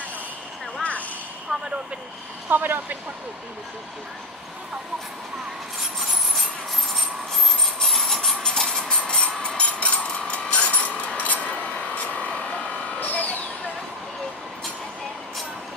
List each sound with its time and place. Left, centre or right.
1.5 s vehicle: centre
2.5 s speech: right
6.9 s train: centre
8.4 s a sound: centre; by 12.4 s left
13.0 s vehicle: left